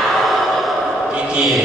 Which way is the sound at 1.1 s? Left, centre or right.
Centre.